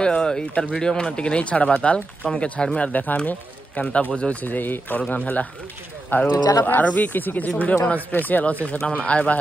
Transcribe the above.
ଇତାର video ମାନେ ଟିକେ ନେଇ ଛାଡ଼ବା ତାଲ, ତମକେ ଛାଡ଼ମି ଆର୍ ଦେଖାମି କେନ୍ତା ବଜଉଛେ ଯେ ଇ ଅର୍ଗାନ ହେଲା। ଆରୁ ବି କିଛି କିଛି ଭିଡିଓ ମାନେ ସ୍ପେଶାଲ ଅଛେ, ସେଟା ମାନେ ଆଏବା।